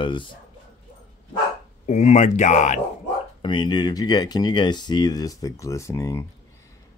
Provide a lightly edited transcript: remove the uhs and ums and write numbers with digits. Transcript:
Oh my God. I mean, dude, if you get, can you guys see just the glistening?